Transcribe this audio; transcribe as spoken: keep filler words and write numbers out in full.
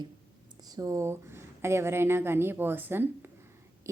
So అది ఎవరైనా కానీ పర్సన్.